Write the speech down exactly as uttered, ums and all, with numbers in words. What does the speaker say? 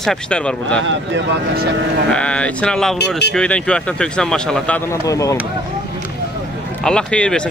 Səpişlər var burada. Hə, içinə lavroris, göydən göyərtdən töksən maşallah, dadından doymaq olmur. Allah xeyir versin.